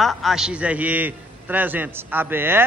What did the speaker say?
A XRE 300 ABS.